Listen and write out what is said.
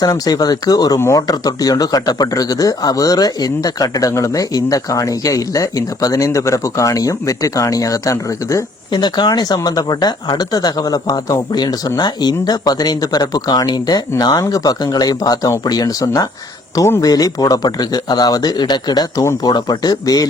செய்வதற்கு ஒரு மோட்டார் தொட்டி ஒன்று கட்டப்பட்டிருக்குது. வேற எந்த கட்டிடங்களுமே இந்த காணிக்கு இல்லை. இந்த 15 பிறப்பு காணியும் வெற்று காணியாகத்தான் இருக்குது. இந்த காணி சம்பந்தப்பட்ட அடுத்த தகவலை பார்த்தோம் அப்படின்னு சொன்னா, இந்த 15 பரப்பு காணின்ற 4 பக்கங்களையும் பார்த்தோம் அப்படின்னு சொன்னா தூண் வேலி போடப்பட்டிருக்கு. அதாவது இடக்கிட தூண் போடப்பட்டு வேலி.